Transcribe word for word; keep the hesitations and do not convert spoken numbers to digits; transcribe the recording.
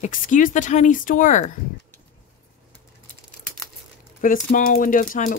Excuse the tiny store. For the small window of time it